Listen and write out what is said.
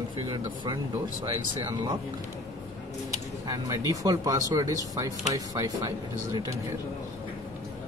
Configure the front door, so I'll say unlock, and my default password is 5555. It is written here.